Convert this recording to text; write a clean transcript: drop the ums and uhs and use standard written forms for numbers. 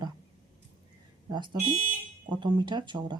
রাস্তাটি কত মিটার চওড়া?